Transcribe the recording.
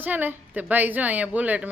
છે ને તે ભાઈ જો અહીંયા બુલેટ.